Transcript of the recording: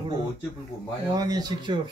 어째 불고 마약. 왕이 직접.